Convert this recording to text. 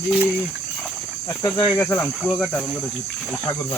একটা জায়গায় গেছিলাম কুয়াকাটা, বাংলাদেশের ওই সাগর।